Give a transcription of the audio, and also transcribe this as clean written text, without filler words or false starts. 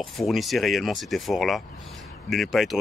Fournissez réellement cet effort-là, de ne pas être